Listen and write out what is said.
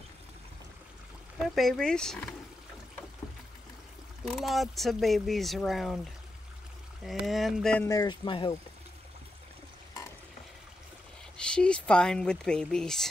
Hi, babies. Lots of babies around. And then there's my Hope. She's fine with babies.